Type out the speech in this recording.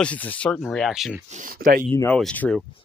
It's a certain reaction that you know is true.